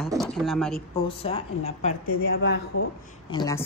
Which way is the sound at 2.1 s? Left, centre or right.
Left.